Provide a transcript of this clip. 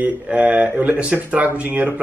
Eu sempre trago dinheiro.